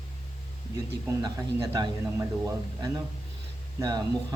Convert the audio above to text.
Yung tipong nakahinga tayo ng maluwag, ano, na mukhang